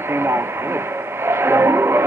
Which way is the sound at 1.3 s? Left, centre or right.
Right.